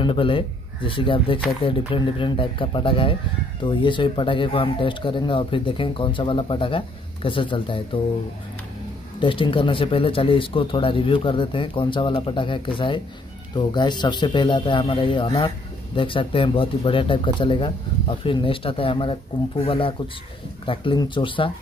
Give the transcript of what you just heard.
पहले जैसे कि आप देख सकते हैं different different type का पटाखा है। तो ये सभी पटाखे को हम टेस्ट करेंगे और फिर देखेंगे कौन सा वाला पटाखा कैसे चलता है। तो टेस्टिंग करने से पहले चलिए इसको थोड़ा रिव्यू कर देते हैं कौन सा वाला पटाखा कैसा है। तो गाइस सबसे पहले आता है हमारा ये अनार, देख सकते हैं बहुत ही बढ़िया टाइप का चलेगा। और फिर नेक्स्ट आता है हमारा कुंफू वाला कुछ क्रैकलिंग चोरसा।